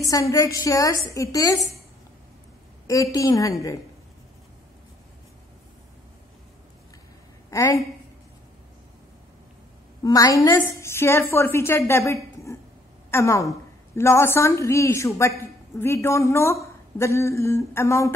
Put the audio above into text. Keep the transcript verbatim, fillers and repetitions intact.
Hundred shares, it is eighteen hundred, and minus share forfeiture debit amount, loss on reissue, but we don't know the amount.